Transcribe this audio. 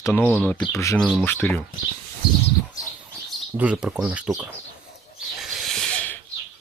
Встановлено на підпружиненому штирю. Дуже прикольна штука.